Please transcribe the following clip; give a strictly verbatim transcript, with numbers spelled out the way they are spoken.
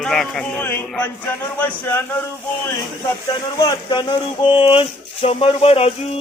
पंच्याण्णव रुपये, शहाण्णव रुपये, सत्त्याण्णव रुपये, अठ्ठ्याण्णव रुपये, शंभर रुपये राजू.